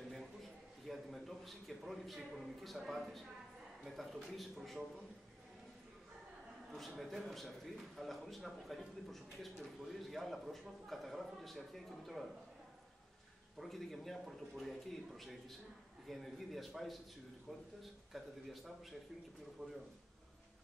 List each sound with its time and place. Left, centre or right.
0.8 s a sound: centre
2.9 s a man's voice: centre
7.0 s a man's voice: centre
13.6 s a man's voice: centre
19.6 s a man's voice: right